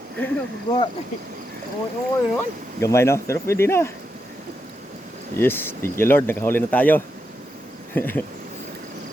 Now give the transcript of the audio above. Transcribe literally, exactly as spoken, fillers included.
Gamay no, pero pwede na. Yes, thank you Lord, nakahuli na tayo.